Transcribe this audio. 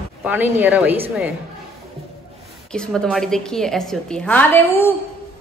पानी नहीं आ रहा भाई इसमें। किस्मत माड़ी देखी है, ऐसी होती है। हाँ देवू।